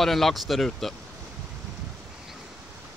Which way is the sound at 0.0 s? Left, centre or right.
Centre.